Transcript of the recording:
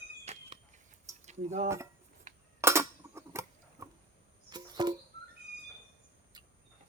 Ida.